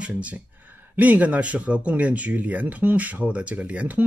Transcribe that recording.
申请，另一个呢是和供电局联通时候的这个联通。